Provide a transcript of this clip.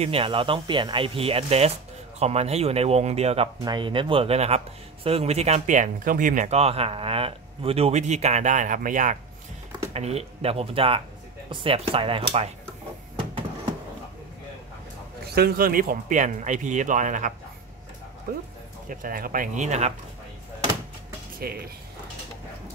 พิมพ์เนี่ยเราต้องเปลี่ยน IP address ของมันให้อยู่ในวงเดียวกับใน network ด้วยนะครับ ซึ่งวิธีการเปลี่ยนเครื่องพิมพ์เนี่ยก็หาดูวิธีการได้นะครับ ไม่ยาก อันนี้เดี๋ยวผมจะเสียบสายแลนเข้าไป ซึ่งเครื่องนี้ผมเปลี่ยน IP เรียบร้อยแล้วนะครับปึ๊บเสียบสายแลนเข้าไปอย่างนี้นะครับ โอเค